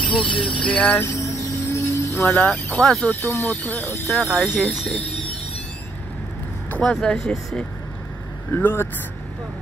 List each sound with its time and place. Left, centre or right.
0.2 s speech: centre
1.7 s music: left
2.2 s speech: centre
3.2 s speech: left
4.1 s speech: centre
4.6 s speech: centre
6.8 s speech: centre
8.5 s speech: left